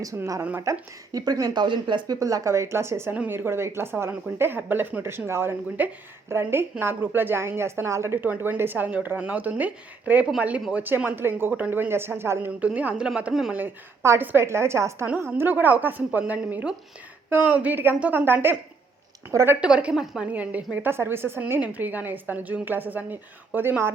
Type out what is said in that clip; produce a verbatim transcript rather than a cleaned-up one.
ఉన్నారనమాట. ఇప్పటికి నేను thousand plus people దాకా వెయిట్ లాస్ చేశాను. మీరు కూడా వెయిట్ లాస్ అవ్వాలనుకుంటే, herbal life nutrition కావాలనుకుంటే రండి, నా గ్రూప్లో జాయిన్ చేస్తాను. Already twenty one days challenge ఒకటి రన్ అవుతుంది. రేపు మళ్ళీ వచ్చే మంత్లో ఇంకొక twenty one days challenge ఉంటుంది. అందులో మాత్రం మిమ్మల్ని పార్టిసిపేట్ లాగా చేస్తాను. అందులో కూడా అవకాశం పొందండి మీరు. వీటికి ఎంతో కొంత అంటే ప్రొడక్ట్ వరకే మనకు మనీ అండి. మిగతా సర్వీసెస్ అన్నీ నేను ఫ్రీగానే ఇస్తాను. జూమ్ క్లాసెస్ అన్నీ ఉదయం ఆరు.